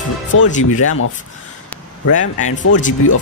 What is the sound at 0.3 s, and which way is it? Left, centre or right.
Speech, left.